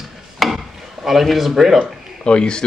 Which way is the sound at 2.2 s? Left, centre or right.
Left.